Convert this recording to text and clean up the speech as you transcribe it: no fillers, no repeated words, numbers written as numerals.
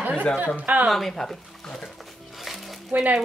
Who's that from? Mommy and Papi. Okay. When I